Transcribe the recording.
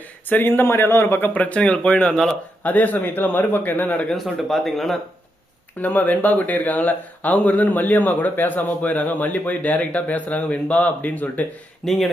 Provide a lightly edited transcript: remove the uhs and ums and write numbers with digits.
சரி, இந்த மாதிரியெல்லாம் ஒரு பக்கம் பிரச்சனைகள் போயின்னு இருந்தாலும் அதே சமயத்துல மறுபக்கம் என்ன நடக்குதுன்னு சொல்லிட்டு பாத்தீங்கன்னா, நம்ம வெண்பா குட்டி இருக்காங்கல்ல, அவங்க இருந்து மல்லியம்மா கூட பேசாம போயிடுறாங்க. மல்லி போய் டைரக்டா பேசுறாங்க வெண்பா அப்படின்னு சொல்லிட்டு, நீங்க.